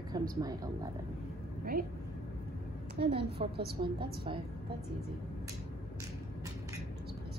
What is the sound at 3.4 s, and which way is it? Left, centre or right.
Speech, right.